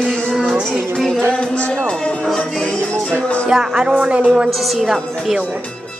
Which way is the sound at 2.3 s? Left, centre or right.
Centre.